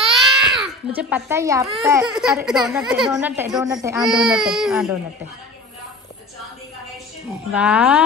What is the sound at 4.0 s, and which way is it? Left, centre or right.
Speech, centre.